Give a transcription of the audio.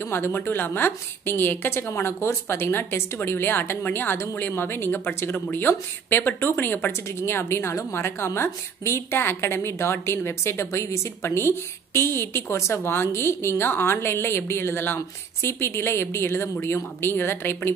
அது மட்டும் இல்லாமல் நீங்கள் எக்கச்சக்கமான கோர்ஸ் பார்த்தீங்கன்னா டெஸ்ட் வடிவிலேயே அட்டன் பண்ணி அது மூலியமாகவே நீங்கள் படிச்சுக்கிட முடியும். பேப்பர் 2க்கு நீங்கள் படிச்சுட்டு இருக்கீங்க அப்படின்னாலும் மறக்காமல் vitaacademy.in வெப்சைட்டை போய் விசிட் பண்ணி டிஇடி கோர்ஸை வாங்கி நீங்கள் ஆன்லைனில் எப்படி எழுதலாம், சிபிடியில் எப்படி எழுத முடியும் அப்படிங்கிறத ட்ரை பண்ணி.